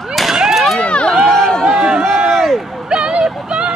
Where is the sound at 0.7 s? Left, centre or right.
Left.